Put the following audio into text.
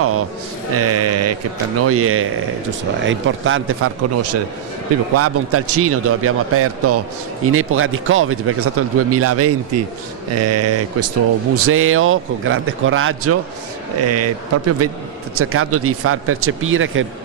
Che per noi è giusto, è importante far conoscere. Proprio qua a Montalcino, dove abbiamo aperto in epoca di Covid, perché è stato il 2020 questo museo con grande coraggio, proprio cercando di far percepire che